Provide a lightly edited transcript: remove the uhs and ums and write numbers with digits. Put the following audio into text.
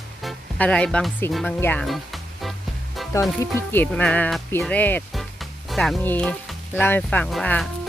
อะไรบางสิ่งบางอย่าง ตอนที่พี่เกดมาปีแรก สามีเล่าให้ฟังว่า